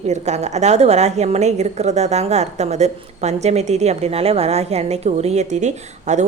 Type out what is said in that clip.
இருக்காங்க. அதாவது வராகி அம்மனே இருக்கிறதா தாங்க அர்த்தம். அது பஞ்சமி திதி அப்படின்னாலே வராகி அன்னைக்கு உரிய திதி. அதுவும்.